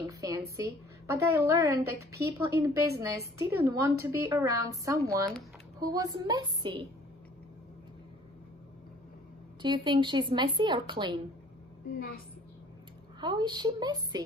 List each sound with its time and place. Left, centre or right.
0.0 s a woman's voice: centre
9.6 s a woman's voice: centre
13.2 s a woman's voice: centre